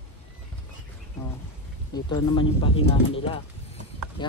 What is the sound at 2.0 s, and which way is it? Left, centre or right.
Speech, centre.